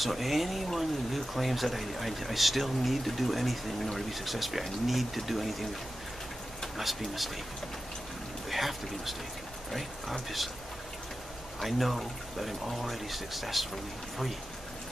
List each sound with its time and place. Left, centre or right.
0.0 s speech: centre
6.8 s speech: centre
8.5 s speech: centre
11.6 s speech: centre